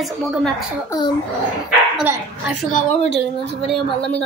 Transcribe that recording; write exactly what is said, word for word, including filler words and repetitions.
Welcome back. So, um, okay, I forgot what we're doing in this video, but let me go.